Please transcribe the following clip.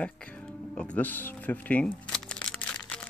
Of this 15.